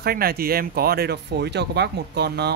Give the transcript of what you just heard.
Khách này thì em có ở đây là phối cho các bác một con.